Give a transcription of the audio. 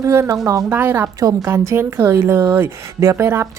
พื่อนๆน้องๆได้รับชมกันเช่นเคยเลย เดี๋ยวไปรับ